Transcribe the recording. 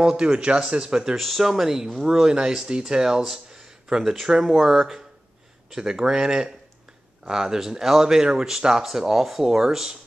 Won't do it justice, but there's so many really nice details from the trim work to the granite. There's an elevator which stops at all floors.